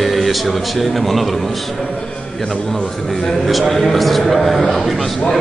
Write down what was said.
Η αισιοδοξία είναι μονόδρομος για να βγούμε από αυτή τη δύσκολη κατάσταση που περνάει ο λαός μας.